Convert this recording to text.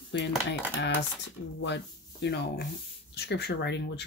When I asked what, you know, scripture writing would you